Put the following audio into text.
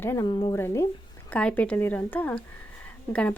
ನಮ್ಮೂರಲ್ಲಿ ಕಾಯಿಪೇಟೆಯಲ್ಲಿರುವಂಥ ಗಣಪತಿ.